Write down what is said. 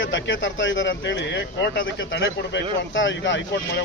ಧಕ್ಕೆ ತರ್ತಾ ಇದ್ದಾರೆ ಅಂತೇಳಿ ಕೋರ್ಟ್ ಅದಕ್ಕೆ ತಡೆ ಕೊಡಬೇಕು ಅಂತ ಈಗ ಹೈಕೋರ್ಟ್ ಮೊರೆ.